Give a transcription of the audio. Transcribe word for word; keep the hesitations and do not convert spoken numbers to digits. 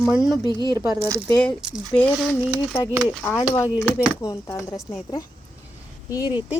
ಮಣ್ಣು ಬಿಗಿ ಇರಬಾರ್ದು, ಅದು ಬೇ ಬೇರು ನೀಟಾಗಿ ಆಳವಾಗಿ ಇಳಿಬೇಕು ಅಂತ ಅಂದರೆ ಸ್ನೇಹಿತರೆ, ಈ ರೀತಿ.